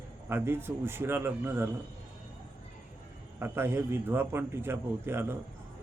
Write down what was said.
आधीच उशिरा लग्न झालं, आता हे विधवा पण तिच्या भोवती आलं.